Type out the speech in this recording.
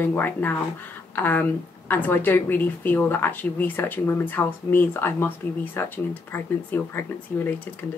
Right now. And so I don't really feel that actually researching women's health means that I must be researching into pregnancy or pregnancy related conditions.